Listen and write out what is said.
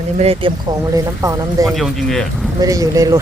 อันนี้ไม่ได้เตรียมของมาเลยน้ำเปล่าน้ำแดง ก้อนเดียวจริงเลยอะ ไม่ได้อยู่ในรถ